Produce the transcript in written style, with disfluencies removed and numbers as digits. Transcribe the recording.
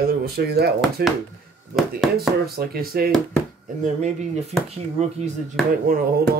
We'll show you that one too. But the inserts, like I say, and there may be a few key rookies that you might want to hold on.